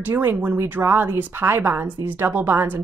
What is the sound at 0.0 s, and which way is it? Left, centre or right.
Speech, right.